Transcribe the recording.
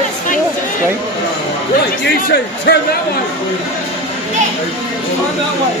Right, you two, turn that way. Turn that way.